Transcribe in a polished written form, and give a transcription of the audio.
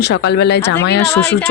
সকালবেলায় জামাই আর শ্বশুর।